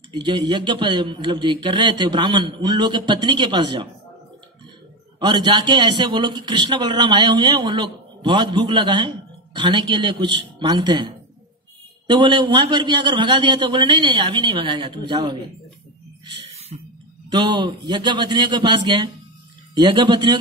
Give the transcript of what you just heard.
यज्ञ मतलब जो कर रहे थे ब्राह्मण, उन लोगों के पत्नी के पास जाओ और जाके ऐसे बोलो कि कृष्ण बलराम आए हुए हैं, उन लोग बहुत भूख लगा है, खाने के लिए कुछ मांगते हैं। तो बोले वहां पर भी अगर भगा दिया तो बोले नहीं नहीं अभी नहीं भगाएगा, तुम जाओ अभी। तो यज्ञ पत्नियों के पास गए, यज्ञ पत्नियों।